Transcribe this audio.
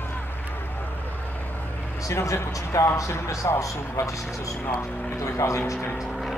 Jestli dobře počítám, 78, 2018, mi to vychází do 40.